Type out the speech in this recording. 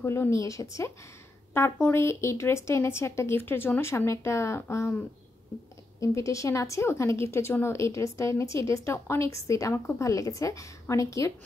হলেও নিয়ে এসেছে। তারপরে এই ড্রেসটা এনেছে একটা গিফটের জন্য, সামনে একটা ইনভিটেশন আছে, ওখানে গিফটের জন্য এই ড্রেসটা এনেছি। এই ড্রেসটা অনেক সুইট, আমার খুব ভালো লেগেছে, অনেক কিউট।